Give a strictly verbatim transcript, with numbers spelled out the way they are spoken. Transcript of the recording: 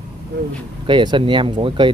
Ừ. Cây ở sân nhà em có cái cây.